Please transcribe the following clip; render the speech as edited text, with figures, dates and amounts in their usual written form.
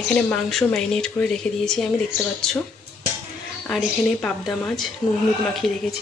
এখানে মাংস ম্যারিনেট করে রেখে দিয়েছি আমি, দেখতে পাচ্ছ। আর এখানে পাবদা মাছ নুন হলুদ মাখিয়ে রেখেছি।